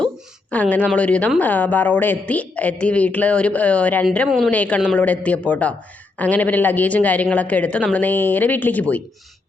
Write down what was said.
അങ്ങനെ നമ്മളൊരുവിധം ബറോഡ എത്തി വീട്ടിൽ ഒരു 2:30-3 മണിയൊക്കെയാണ് നമ്മളിവിടെ എത്തിയപ്പോൾ കേട്ടോ. അങ്ങനെ പിന്നെ ലഗേജും കാര്യങ്ങളൊക്കെ എടുത്ത് നമ്മൾ നേരെ വീട്ടിലേക്ക് പോയി.